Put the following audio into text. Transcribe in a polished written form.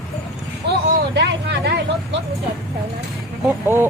โอ้โอ้ได้ค่ะได้รถหนูจอดแถวนั้น โอ้โอ.